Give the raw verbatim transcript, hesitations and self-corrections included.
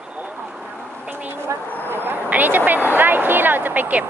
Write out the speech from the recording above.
อันนี้จะเป็นไร่ที่เราจะไปเก็บ